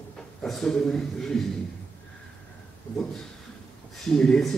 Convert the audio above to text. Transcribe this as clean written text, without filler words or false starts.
особенной жизни. Вот семилетие.